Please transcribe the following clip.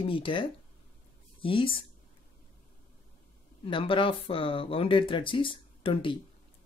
Meter is number of wounded threads is 20.